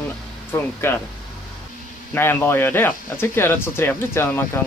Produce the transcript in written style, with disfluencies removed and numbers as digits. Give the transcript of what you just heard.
Funkar. Men vad gör det? Jag tycker det är rätt så trevligt när man kan.